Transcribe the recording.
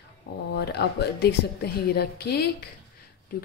और आप देख सकते हैं ये रहा केक जो।